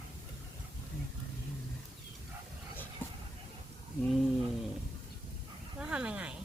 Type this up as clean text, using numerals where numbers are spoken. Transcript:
นี่ แล้วทำยังไง